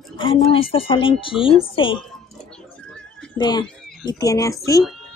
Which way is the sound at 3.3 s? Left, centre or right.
Centre.